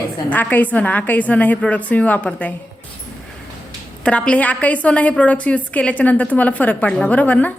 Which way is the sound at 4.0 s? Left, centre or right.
Centre.